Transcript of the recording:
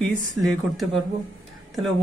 Piece লে করতে পারবো। তাহলে।